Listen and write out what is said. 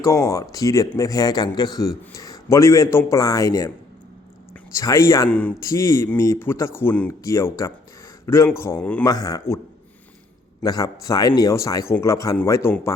ก็ทีเด็ดไม่แพ้กันก็คือ บริเวณตรงปลายเนี่ย ใช้ยันที่มีพุทธคุณเกี่ยวกับเรื่องของมหาอุด นะครับ สายเหนียวสายคงกระพันไว้ตรงปลาย